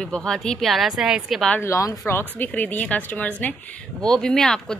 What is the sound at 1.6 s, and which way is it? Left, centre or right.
Speech, left.